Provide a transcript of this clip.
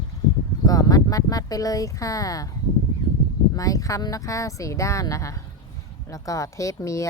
ก็มัดมัดมัดไปเลยค่ะ ไม้ค้ำนะคะสี่ด้านนะคะ แล้วก็เทปมี